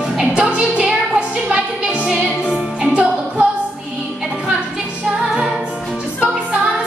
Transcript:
And don't you dare question my convictions, and don't look closely at the contradictions. Just focus on the